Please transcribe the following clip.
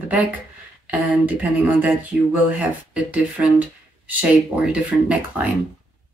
The back, and depending on that you will have a different shape or a different neckline.